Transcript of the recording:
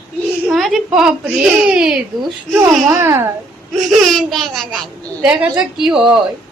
আরে বাপরে, দুষ্টু আমার। দেখা যাক। দেখা যাক কি হয়।